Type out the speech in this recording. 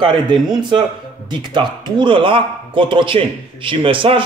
Care denunță dictatură la Cotroceni. Și mesajul